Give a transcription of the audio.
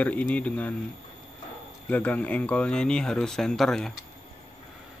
Ini dengan gagang engkolnya ini harus center ya.